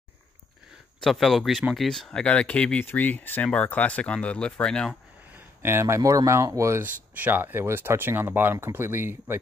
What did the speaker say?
What's up, fellow grease monkeys? I got a KV3 Sandbar Classic on the lift right now, and my motor mount was shot. It was touching on the bottom completely, like